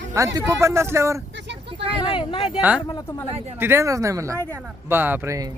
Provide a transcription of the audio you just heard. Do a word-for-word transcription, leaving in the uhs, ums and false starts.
आणि ती कुपन नसल्यावर? नाही नाही देणार मला तुम्हाला. ती देणारच नाही म्हणला. नाही देणार. बापरे.